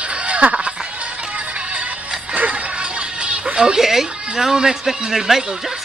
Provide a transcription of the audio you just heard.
Okay, now I'm expecting the Michael Jackson.